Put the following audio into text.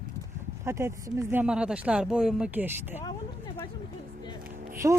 Patatesimiz ne arkadaşlar, boyumu geçti. Su.